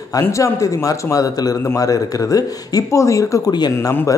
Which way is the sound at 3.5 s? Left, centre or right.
Left.